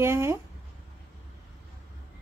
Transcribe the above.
है।